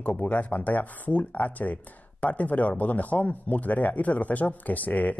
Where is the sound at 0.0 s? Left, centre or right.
Left.